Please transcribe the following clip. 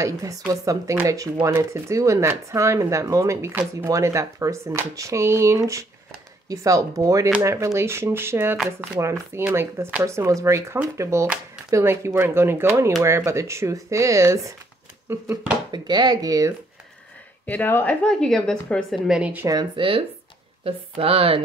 This was something that you wanted to do in that time, in that moment, because you wanted that person to change. You felt bored in that relationship. This is what I'm seeing. Like, this person was very comfortable, feeling like you weren't going to go anywhere. But the truth is, the gag is, you know, I feel like you give this person many chances. The Sun.